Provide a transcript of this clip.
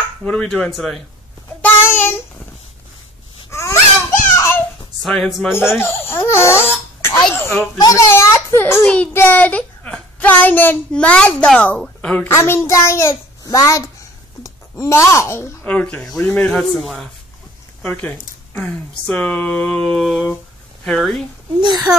What are we doing today? Science. Science Monday? Uh-huh. But I actually did Science Monday. Okay. I mean Science Monday. Okay. Well, you made Hudson laugh. Okay. So, Harry? No.